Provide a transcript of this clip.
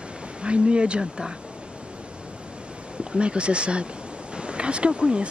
Mas não ia adiantar. Como é que você sabe? Por causa que eu conheço.